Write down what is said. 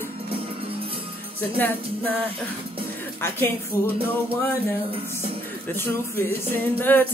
So not, I can't fool no one else. The truth is in the